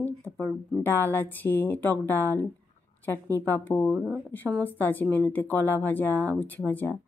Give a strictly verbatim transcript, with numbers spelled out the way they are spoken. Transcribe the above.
তারপর ডাল আছে, টক ডাল, চাটনি, পাঁপড় সমস্ত আছে মেনুতে, কলা ভাজা, উচ্ছে ভাজা।